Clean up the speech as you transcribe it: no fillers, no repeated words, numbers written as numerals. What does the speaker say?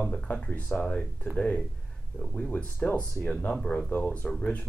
The countryside today, we would still see a number of those original.